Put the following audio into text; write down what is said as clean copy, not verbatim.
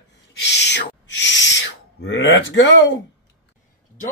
Let's go.